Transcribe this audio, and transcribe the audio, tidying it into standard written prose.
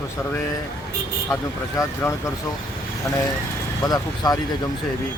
તો સર્વે આજનો પ્રસાદ ગ્રહણ કરશો અને બધા ખૂબ સારી રીતે જમશે એવી.